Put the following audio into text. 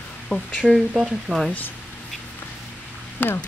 of true butterflies. Now,